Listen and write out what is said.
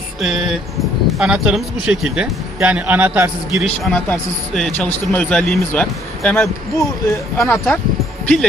Anahtarımız bu şekilde. Yani anahtarsız giriş, anahtarsız çalıştırma özelliğimiz var. Ama bu anahtar pille.